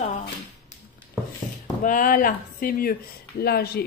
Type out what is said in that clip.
Voilà, c'est mieux. Là, j'ai